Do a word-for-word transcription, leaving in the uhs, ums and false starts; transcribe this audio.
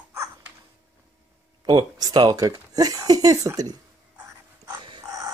О, встал как. Смотри.